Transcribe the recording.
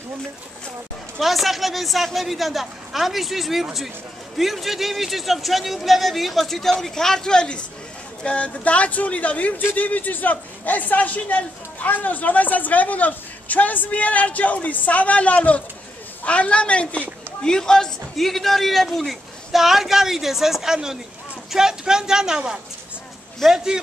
გვასახლებენ სახლებიდან და ამისთვის ვიბრძვით. ვიბრძვით იმისთვის, რომ ჩვენი უფლებები იყოს თითოეული ქართველის დაცული და ვიბრძვით იმისთვის, რომ ეს საშინელ კანონს, რომელსაც ღებულობს ჩვენს მიერ არჩეული სავალალოდ პარლამენტი, იყოს იგნორირებული და არ გავიდეს ეს კანონი. ჩვენ თქვენთანა ვართ. მერთი.